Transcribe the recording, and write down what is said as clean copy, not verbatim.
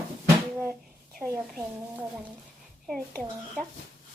이걸 저 옆에 있는 걸 해볼게요, 먼저.